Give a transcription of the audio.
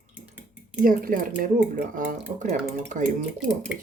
Я кляр не роблю, а окремо макаю муку, а потім.